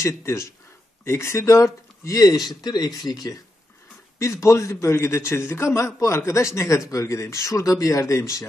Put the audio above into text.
Eşittir eksi 4, y eşittir eksi 2. Biz pozitif bölgede çizdik ama bu arkadaş negatif bölgedeymiş. Şurada bir yerdeymiş yani.